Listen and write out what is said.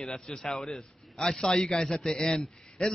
That's just how it is. I saw you guys at the end. It